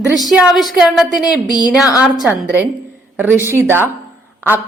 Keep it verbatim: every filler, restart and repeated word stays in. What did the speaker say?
ദൃശ്യാവിഷ്കരണത്തിന് Beena R Chandran, Rishitha.